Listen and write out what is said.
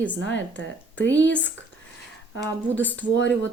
Знаєте, тиск буде створювати.